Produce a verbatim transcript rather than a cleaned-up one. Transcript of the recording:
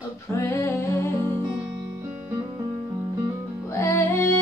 A prayer.